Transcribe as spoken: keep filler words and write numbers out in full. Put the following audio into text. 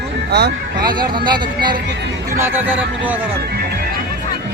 हाँ? पाँच हजार धंधा तो कितना? तीन हजार, अपने दो हजार.